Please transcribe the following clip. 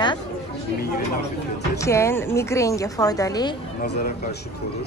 Migreni hafifletir. Keyin migrenga foydali. Nazara karşı korur.